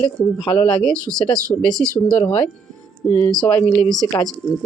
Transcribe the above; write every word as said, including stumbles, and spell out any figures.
খুবই ভালো লাগে, সেটা বেশি সুন্দর হয় সবাই মিলেমিশে কাজ।